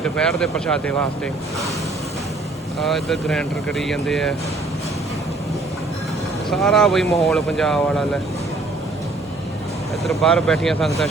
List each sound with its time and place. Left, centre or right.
0.0 s speech: centre
2.8 s speech: centre
6.5 s speech: centre
10.0 s speech: centre